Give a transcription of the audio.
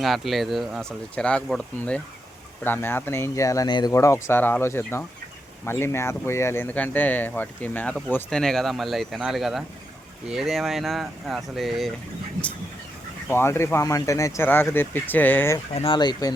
కావట్లేదు, అసలు చిరాకు పడుతుంది. ఇప్పుడు ఆ మేతను ఏం చేయాలనేది కూడా ఒకసారి ఆలోచిద్దాం. మళ్ళీ మేత పోయాలి, ఎందుకంటే వాటికి మేత పోస్తేనే కదా మళ్ళీ అవి తినాలి కదా. ఏదేమైనా అసలు పౌల్ట్రీ ఫామ్ అంటేనే చిరాకు తెప్పించే పనాలు అయిపోయింది.